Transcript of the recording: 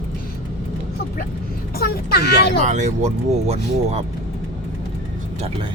คนตาย ใหญ่มากเลยวนโว่วนโว่ครับ จัดเลย